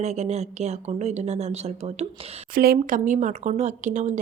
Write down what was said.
ಒಗ್ಗರಣೆಗೆ ಅಕ್ಕಿ ಹಾಕ್ಕೊಂಡು ಇದನ್ನು ನಾನು ಸ್ವಲ್ಪ ಹೊತ್ತು ಫ್ಲೇಮ್ ಕಮ್ಮಿ ಮಾಡಿಕೊಂಡು ಅಕ್ಕಿನ ಒಂದು.